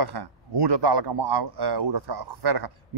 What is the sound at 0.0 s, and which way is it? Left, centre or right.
Speech, right.